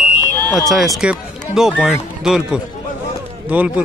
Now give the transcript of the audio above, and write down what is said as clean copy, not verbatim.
अच्छा escape, 2 point Dholpur. Dholpur.